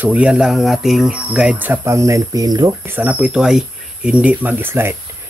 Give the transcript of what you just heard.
So yan lang ang ating guide sa pang 9 PM draw. Sana po ito ay hindi mag-slide.